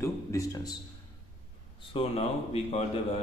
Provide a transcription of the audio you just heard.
Distance. So now we got the value.